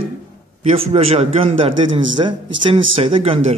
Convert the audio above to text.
Biofibra jel gönder dediğinizde istediğiniz sayıda gönderir.